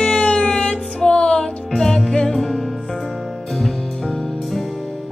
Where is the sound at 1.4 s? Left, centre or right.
Centre.